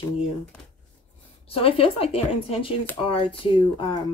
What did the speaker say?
You. So it feels like their intentions are to